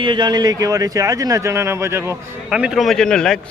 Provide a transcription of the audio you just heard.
જાણી લઈએ કેવા રહે છે આજના ચણાના બજાર ભાવ. આ મિત્રો, મેં ચેનલ લાઈક.